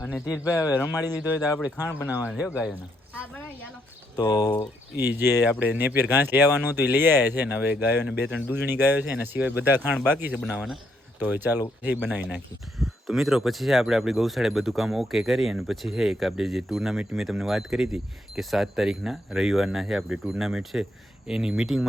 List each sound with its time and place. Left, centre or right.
0.0 s speech: centre
1.5 s speech: centre
2.2 s speech: centre
4.2 s speech: centre
4.9 s speech: centre